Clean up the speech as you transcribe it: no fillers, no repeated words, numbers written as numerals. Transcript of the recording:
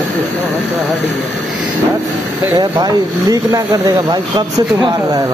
System हट गया। ए भाई लीक ना कर देगा भाई, कब से तू मार रहा है।